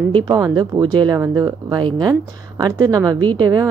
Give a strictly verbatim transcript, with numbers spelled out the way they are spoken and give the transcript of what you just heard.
கண்டிப்பாக வந்து பூஜையில் வந்து வைங்க. அடுத்து நம்ம வீட்டவே.